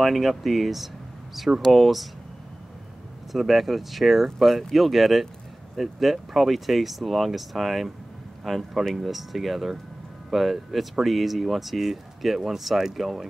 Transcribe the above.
Lining up these screw holes to the back of the chair, but you'll get it. That probably takes the longest time on putting this together, but it's pretty easy once you get one side going.